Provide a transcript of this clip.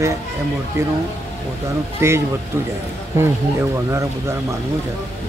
એ મૂર્તિનું પોતાનું તેજ વધતું જાય એવું અમારું બધાનું માનવું છે.